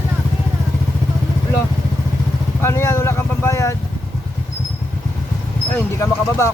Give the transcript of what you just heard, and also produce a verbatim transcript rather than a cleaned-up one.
Wala. Paano yan? Wala kang pambayad. Ay, hindi ka makababa.